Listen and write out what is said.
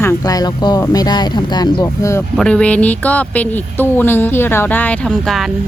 ห่างไกลเราก็ไม่ได้ทำการบวกเพิ่ม บริเวณนี้ก็เป็นอีกตู้หนึ่งที่เราได้ทำการ